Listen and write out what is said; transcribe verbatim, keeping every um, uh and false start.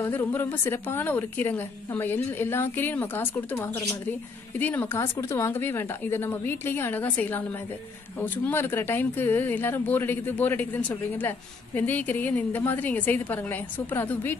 வந்து ரொம்ப ரொம்ப சிறப்பான ஒரு கீரைங்க. நம்ம எல் எல்லா கீரையும் நம்ம காசு கொடுத்து வாங்குற மாதிரி இதையும் நம்ம காசு கொடுத்து வாங்கவே வேண்டாம். இதை நம்ம வீட்லேயே அழகாக செய்யலாம். நம்ம இது சும்மா இருக்கிற டைமுக்கு எல்லாரும் போர் அடிக்குது போர் அடிக்குதுன்னு சொல்றீங்கல்ல, வெந்தயக்கீரையை இந்த மாதிரி நீங்கள் செய்து பாருங்களேன், சூப்பராக. அதுவும் வீட்டு